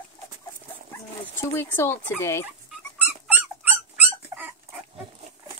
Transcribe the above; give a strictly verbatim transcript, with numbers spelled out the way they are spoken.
Two weeks old today.